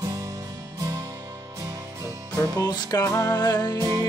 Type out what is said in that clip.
The purple sky.